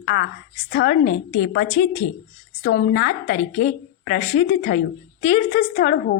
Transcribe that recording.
આ સ્થળને તે પછીથી સોમનાથ તરીકે પ્રસિદ્ધ થયું. તીર્થ સ્થળ.